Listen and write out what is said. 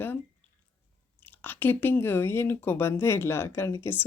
ಆ ಕ್ಲಿಪ್ಪಿಂಗ್ ಏನಕ್ಕೋ ಬಂದೇ ಇಲ್ಲ, ಆ ಕಾರಣಕ್ಕೆ.